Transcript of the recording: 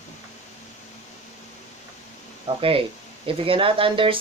Okay. If you cannot understand